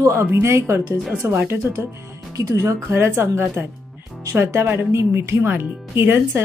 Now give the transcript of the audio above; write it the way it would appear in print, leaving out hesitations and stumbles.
तू अभिनय करतोयस असं वाटत होतं की तुझ्या खरंच अंगात आले. श्वेता मॅडमनी मिठी मारली. किरण सर.